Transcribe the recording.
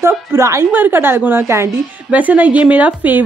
तो प्राइमर का dalgona candy. वैसे ना ये मेरा